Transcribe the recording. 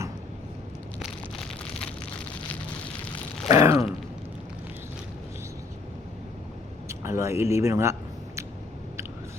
อร่อยอีหลีพี่น้องละ